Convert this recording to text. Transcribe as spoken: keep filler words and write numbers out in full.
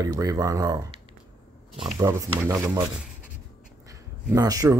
Rayvon Hall, my brother from another mother. Not sure.